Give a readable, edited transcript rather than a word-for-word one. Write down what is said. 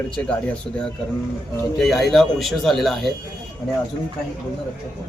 गाडी असू द्या, कारण ते यायला उशीर झालेला आहे. आणि अजून काही बोलणार आहेत का?